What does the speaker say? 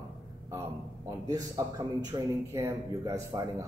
On this upcoming training camp, you guys fighting.